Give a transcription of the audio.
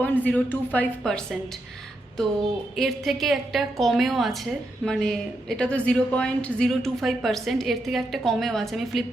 0.025%। তো এর থেকে একটা কমেও আছে, মানে এটা তো 0.025%, এর থেকে একটা কমেও আছে। আমি।